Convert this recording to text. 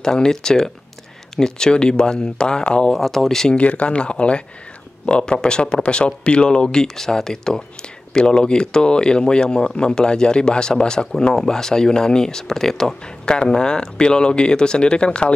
Tentang Nietzsche. Nietzsche dibantah atau disingkirkanlah oleh profesor-profesor filologi saat itu. Filologi itu ilmu yang mempelajari bahasa-bahasa kuno, bahasa Yunani seperti itu. Karena filologi itu sendiri kan